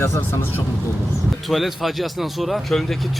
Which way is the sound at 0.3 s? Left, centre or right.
Left.